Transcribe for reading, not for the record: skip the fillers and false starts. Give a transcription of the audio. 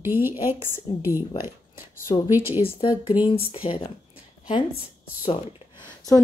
Dx dy. So which is the Green's theorem, hence solved. So